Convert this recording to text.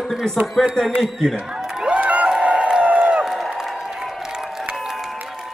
Missä on Pete Nikkinen.